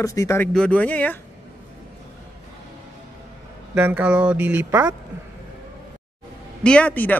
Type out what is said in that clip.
Harus ditarik dua-duanya ya. Dan kalau dilipat, dia tidak